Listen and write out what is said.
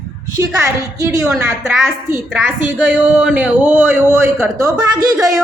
શિકારી કીડીઓના ત્રાસથી ત્રાસી ગયો ને ઓય ઓય કરતો ભાગી ગયો.